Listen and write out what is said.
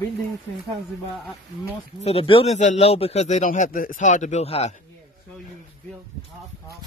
Buildings in Zanzibar are most. So the buildings are low because they don't have to. It's hard to build high. Yeah, so you build half, half.